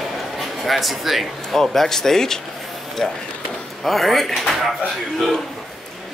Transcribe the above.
That's the thing. Oh, backstage? Yeah. All right.